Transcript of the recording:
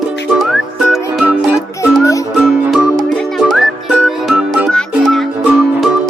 ഇവിടെ ടപ്പൊക്കെ ഉണ്ട്. ഇവിടെ ടപ്പൊക്കെ ഉണ്ട്. കാണിച്ചുതരാം.